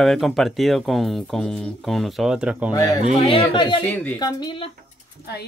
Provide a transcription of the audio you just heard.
Haber compartido con nosotros, con las niñas. Cindy. Camila. Ahí.